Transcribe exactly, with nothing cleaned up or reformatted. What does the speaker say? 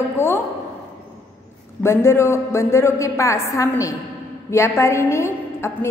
को बंदरों बंदरों के पास सामने व्यापारी ने अपनी।